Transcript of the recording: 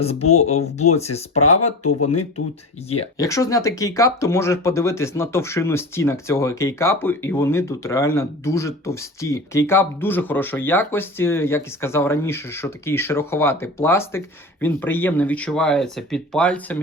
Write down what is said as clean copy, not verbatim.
В блоці справа, то вони тут є. Якщо зняти кейкап, то можеш подивитись на товщину стінок цього кейкапу, і вони тут реально дуже товсті. Кейкап дуже хорошої якості, як і сказав раніше, що такий шероховатий пластик, він приємно відчувається під пальцями.